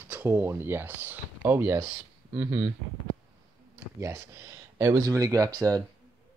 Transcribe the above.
Torn, yes. Oh, yes. Mm-hmm. Yes. It was a really good episode.